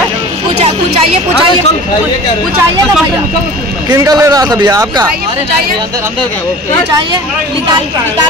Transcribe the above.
पूछाइए पूछाइए पूछाइए ना भैया। किन का ले रहा था भैया आपका? पूछाइए अंदर अंदर गया वो। पूछाइए, निकाल।